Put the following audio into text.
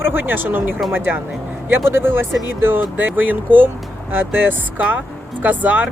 Доброго дня, шановні громадяни. Я подивилася відео, де воєнком ТСК в казармі.